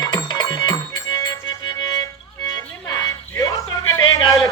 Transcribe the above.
ఎవరు తుడకంటే ఏం కాదులే.